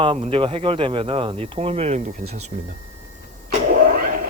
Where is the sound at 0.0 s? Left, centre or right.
Centre.